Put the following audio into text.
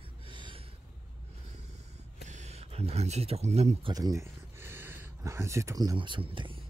한 1시 조금 넘었거든요. 1시 조금 넘었습니다.